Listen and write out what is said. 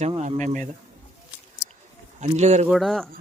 ఆ అమ్మాయి మీద. అంజలి గారు కూడా.